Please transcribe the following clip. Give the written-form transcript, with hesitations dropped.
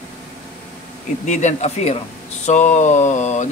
It didn't appear. So,